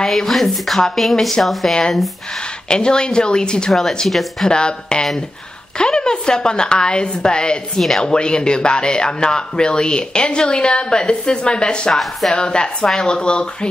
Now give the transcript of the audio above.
I was copying Michelle Phan's Angelina Jolie tutorial that she just put up and kind of messed up on the eyes, but you know, what are you gonna do about it? I'm not really Angelina, but this is my best shot, so that's why I look a little crazy.